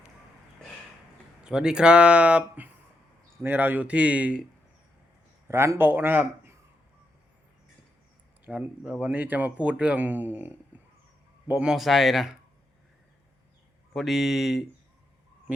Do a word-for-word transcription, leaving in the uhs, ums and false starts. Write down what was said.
สวัสดีครับ นี่เราอยู่ที่ ร้านโบะนะครับ ร้านวันนี้จะมาพูดเรื่อง เบาะมอไซค์นะ พอดี